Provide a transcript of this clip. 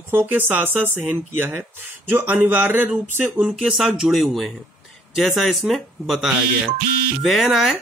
दुखों के साथ साथ सहन किया है जो अनिवार्य रूप से उनके साथ जुड़े हुए हैं, जैसा इसमें बताया गया है। When I